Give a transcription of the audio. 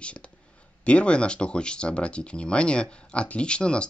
Первое, на что хочется обратить внимание, отлично.